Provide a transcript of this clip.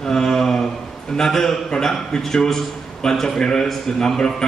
Another product which shows bunch of errors, the number of